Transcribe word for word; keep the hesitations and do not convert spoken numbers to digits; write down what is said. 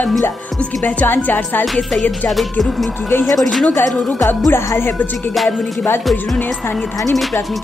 मिला। उसकी पहचान चार साल के सैयद जावेद के रूप में की गई है। परिजनों का रो रो का बुरा हाल है। बच्चे के गायब होने के बाद परिजनों ने स्थानीय थाने में प्राथमिकी।